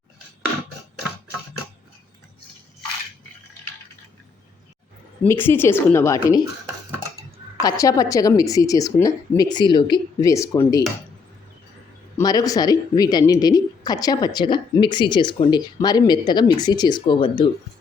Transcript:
Mixie చేసుకున్న వాటిని కచ్చాపచ్చగా mixie చేసుకున్న మిక్సీలోకి వేసుకోండి. మరొకసారి వీటన్నింటిని కచ్చాపచ్చగా మిక్సీ చేసుకోండి. మరి మెత్తగా మిక్సీ చేసుకోవద్దు.